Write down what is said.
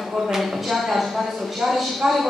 Vor beneficia de ajutoare sociale și care vor